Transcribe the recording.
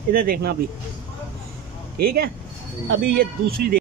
इधर देखना अभी, ठीक है। अभी ये दूसरी।